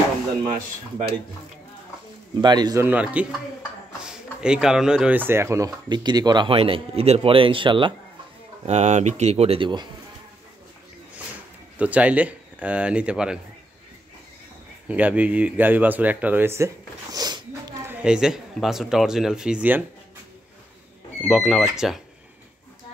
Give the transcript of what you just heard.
রমজান মাস বাড়ির জন্য আর কি, এই কারণে রয়েছে, এখনও বিক্রি করা হয় নাই। ঈদের পরে ইনশাল্লাহ বিক্রি করে দিব। তো চাইলে নিতে পারেন। গাভী বাছুর একটা রয়েছে, এই যে বাছুরটা অরিজিনাল ফ্রিজিয়ান বকনা বাচ্চা।